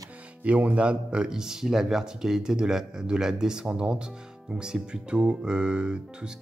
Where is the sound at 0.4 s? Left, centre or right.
Right.